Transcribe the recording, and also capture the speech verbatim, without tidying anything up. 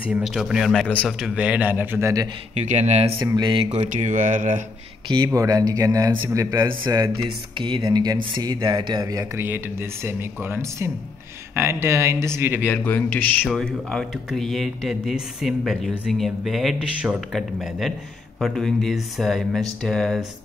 You must open your Microsoft Word, and after that you can uh, simply go to your uh, keyboard and you can uh, simply press uh, this key. Then you can see that uh, we have created this semicolon symbol. And uh, in this video we are going to show you how to create uh, this symbol using a Word shortcut method. For doing this, uh, you must uh,